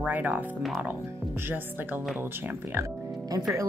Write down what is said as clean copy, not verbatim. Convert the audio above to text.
Right off the model, just like a little champion. And for